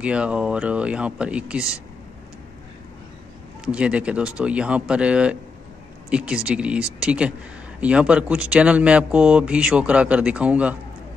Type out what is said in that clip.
गया और यहाँ पर 21, ये देखें दोस्तों, यहाँ पर 21 डिग्री ईस्ट, ठीक है। यहाँ पर कुछ चैनल मैं आपको भी शो करा कर दिखाऊंगा।